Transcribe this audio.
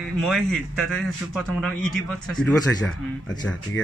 মই তাতে চাইছোঁ, প্ৰথম প্ৰথম ইউটিউবত চাইছোঁ। ইউটিউবত চাইছা? আচ্ছা, ঠিকে।